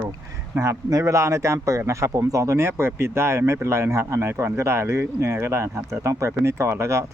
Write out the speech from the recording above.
นะครับ ในเวลาในการเปิดนะครับ ผมสองตัวนี้เปิดปิดได้ไม่เป็นไรนะครับ อันไหนก่อนก็ได้หรือยังไงก็ได้นะครับ แต่ต้องเปิดตัวนี้ก่อนแล้วก็